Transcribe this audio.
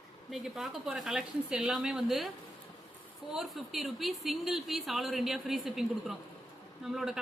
இன்னைக்கு பார்க்க போகிற கலெக்ஷன்ஸ் எல்லாமே வந்து 450 rupees single piece, all over India free shipping கொடுக்குறோம். நம்மளோட.